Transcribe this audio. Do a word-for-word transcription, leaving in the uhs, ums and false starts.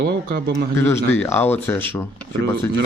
Головка або магнітна. Підожди, а оце що? Хіба це